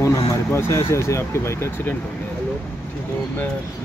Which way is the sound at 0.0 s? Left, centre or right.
Left.